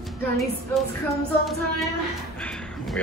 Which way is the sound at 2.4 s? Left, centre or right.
Centre.